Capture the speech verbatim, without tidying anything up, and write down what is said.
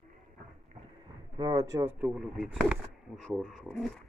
La această ulubiță, ușor, ușor.